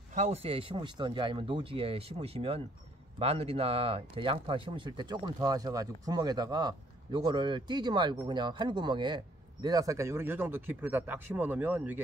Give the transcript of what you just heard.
하우스에 심으시던지 아니면 노지에 심으시면 마늘이나 양파 심으실 때 조금 더 하셔가지고 구멍에다가 요거를 띄지 말고 그냥 한 구멍에 네다섯 개 요 정도 깊이로 다 딱 심어 놓으면 이게.